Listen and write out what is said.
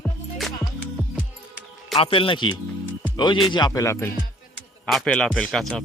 Apple নাকি? ওই যে, এই যে apple, apple apple apple, কাঁচা।